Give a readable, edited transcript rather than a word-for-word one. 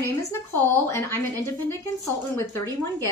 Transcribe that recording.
My name is Nicole, and I'm an independent consultant with 31 Gives.